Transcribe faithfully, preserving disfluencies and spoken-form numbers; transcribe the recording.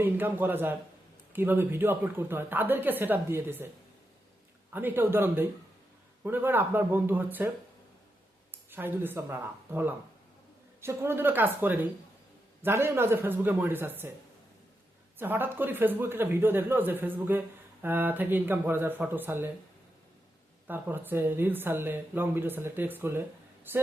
Income করা যায়, কিভাবে ভিডিও আপলোড করতে হয়, তাদেরকে সেট আপ দিয়ে দিছে। আমি একটা উদাহরণ দিই। মনে করেন আপনার বন্ধু হচ্ছে শাহিদুল ইসলাম রানা, ধরলাম। সে কোনোদিনও কাজ করেনি, জানেও না যে ফেসবুকে মনিটাইজ আসছে। সে হঠাৎ করে ফেসবুকে একটা ভিডিও দেখলো যে ফেসবুকে থেকে ইনকাম করা যায়, ফটো ছাড়লে, তারপর হচ্ছে রিলস ছাড়লে, লং ভিডিও ছাড়লে, টেক্সট করলে। সে।